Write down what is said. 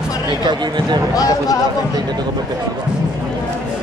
Es que aquí mete la gente y te tengo propiedad.